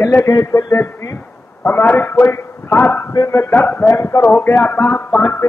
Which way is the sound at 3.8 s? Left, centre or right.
Left.